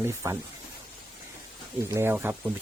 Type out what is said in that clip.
นี่ฝัน อีกแล้วครับคุณผู้